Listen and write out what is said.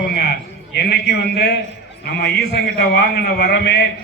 என்னைக்கும் வந்து நம்ம ஈசங்கிட்ட வாங்கின வரமே.